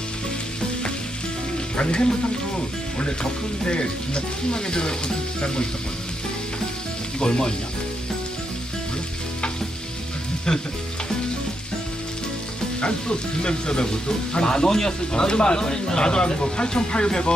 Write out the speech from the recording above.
아니 해물탕도 원래 더 큰데 존나 푸짐하게 들어있고 좀 비싼 거 있었거든. 이거 얼마였냐? 난 또 존나 비싸다고 또. 10,000원이었으면 좀 실망할 뻔했다. 나도 한 뭐 8,800원.